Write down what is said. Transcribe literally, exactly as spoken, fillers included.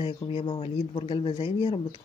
ازيكم يا مواليد برج الميزان؟ يا رب تكونوا.